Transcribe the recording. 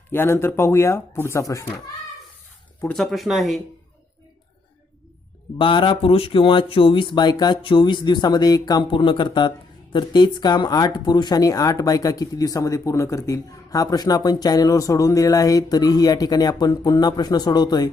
यानंतर पाहूया पुढचा प्रश्न. पुढचा प्रश्न आहे, 12 पुरुष किंवा 24 बायका 24 दिवसामध्ये एक काम पूर्ण करतात, तर तेच काम 8 पुरुष आणि 8 बायका किती दिवसामध्ये पूर्ण करतील? हा प्रश्न आपण चॅनलवर सोडवून दिलेला आहे, तरीही या ठिकाणी आपण पुन्हा प्रश्न सोडवतोय.